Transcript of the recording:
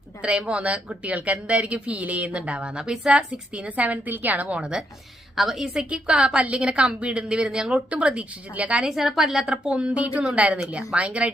ഇത്രയും പോകുന്ന കുട്ടികൾക്ക് എന്തായിരിക്കും ഫീൽ ചെയ്യുന്നുണ്ടാവാന്ന്. അപ്പൊ ഇസ 6th 7th പോണത്. അപ്പൊ ഇസയ്ക്ക് പല്ലിങ്ങനെ കമ്പി ഇടേണ്ടി വരുന്നത് ഞങ്ങൾ ഒട്ടും പ്രതീക്ഷിച്ചിട്ടില്ല. കാരണം ഇസയുടെ പല്ല് അത്ര പൊന്തിയിട്ടൊന്നും ഉണ്ടായിരുന്നില്ല. ഭയങ്കരമായിട്ട്.